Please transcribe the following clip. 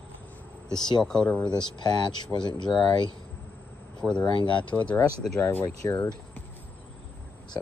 The seal coat over this patch wasn't dry before the rain got to it. The rest of the driveway cured, except